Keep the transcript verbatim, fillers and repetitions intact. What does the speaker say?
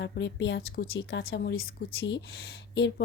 তারপরে পেঁয়াজ কুচি, কাঁচামরিচ কুচি, এরপর।